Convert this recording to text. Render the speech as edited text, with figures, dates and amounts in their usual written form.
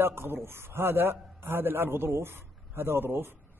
غضروف. هذا الآن غضروف، هذا غضروف.